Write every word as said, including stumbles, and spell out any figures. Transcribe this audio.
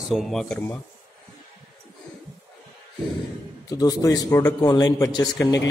सोमा कर्मा। तो दोस्तों, इस प्रोडक्ट को ऑनलाइन परचेस करने के लिए।